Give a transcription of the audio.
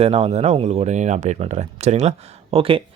எதனா வந்ததுன்னா உங்களுக்கு உடனே நான் அப்டேட் பண்ணுறேன். சரிங்களா? ஓகே.